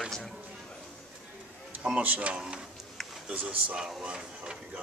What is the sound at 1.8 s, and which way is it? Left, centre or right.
Speech, right.